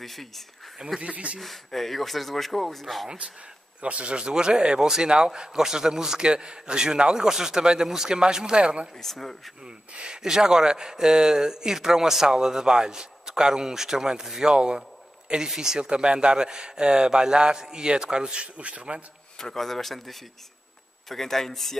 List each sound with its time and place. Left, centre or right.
0.0 s speech: centre
0.7 s speech: centre
1.0 s speech: right
1.4 s speech: centre
3.8 s speech: right
9.0 s speech: centre
9.9 s speech: centre
19.5 s speech: centre